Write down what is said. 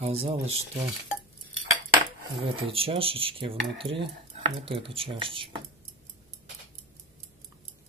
Оказалось, что в этой чашечке внутри вот эта чашечка.